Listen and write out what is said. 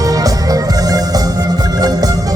(no speech)